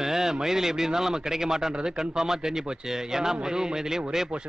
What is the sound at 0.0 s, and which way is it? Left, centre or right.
A man's voice, centre.